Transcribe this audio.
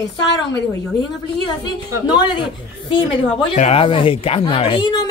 Besaron, me dijo, y yo bien afligida así. No, le dije, sí, me dijo, a vos yo Era la mexicana, A mí no.